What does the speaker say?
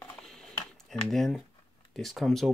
And then this comes open.